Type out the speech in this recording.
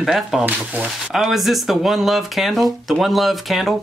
Bath bombs before. Oh, is this the One Love candle? The One Love candle?